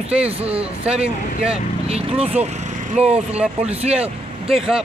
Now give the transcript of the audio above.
Ustedes saben ya, incluso la policía deja.